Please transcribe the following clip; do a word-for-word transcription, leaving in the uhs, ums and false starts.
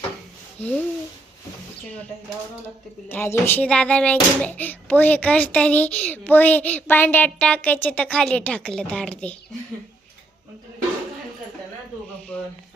हम्म. किचन वाटा हे आवरावं लागते पिल्ला. त्या दिवशी दादा मॅगी पोहे करताना पोहे भांड्यात टाकायचे तर खाली टाकले अर्धे. मग तुम्ही कसं घाण करता ना दोघं पण.